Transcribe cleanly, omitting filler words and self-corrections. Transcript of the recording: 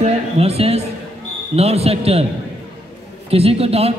Versus north sector. किसी को doubt?